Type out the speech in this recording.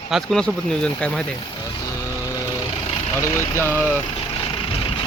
आज कोणासोबत नियोजन काय माहिती आहे? आज अडवैद्य.